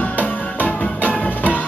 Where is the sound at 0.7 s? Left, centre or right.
Left.